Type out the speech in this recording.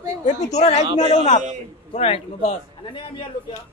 AP थोड़ा right में आ जाओ ना आप, थोड़ा राइट में बस।